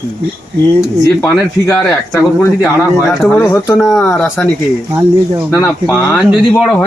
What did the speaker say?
যে পানের ফিগার এক চাকর করে যদি আড়া হয় এত বড় হতো না রাসায়নিকে। পান নিয়ে যাও। না না, পান যদি বড় হয়।